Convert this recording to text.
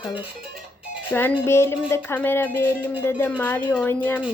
Şu an bir elimde kamera, bir elimde de Mario oynayamıyorum.